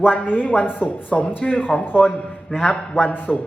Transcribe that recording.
วันนี้วันศุกร์สมชื่อของคนนะครับ วันศุกร์